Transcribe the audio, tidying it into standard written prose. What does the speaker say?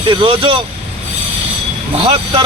రోజు మహత్తర.